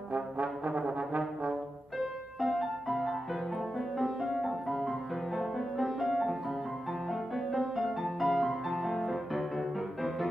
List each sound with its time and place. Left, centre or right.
0.1 s brass instrument: right
2.4 s music: centre